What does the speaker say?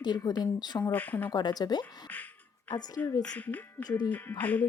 দীর্ঘদিন সংরক্ষণও করা যাবে। আজকের রেসিপি যদি ভালো।